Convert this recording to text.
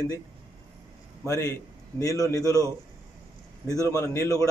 మరి నీళ్లు నిధులు మన నీళ్లు కూడా.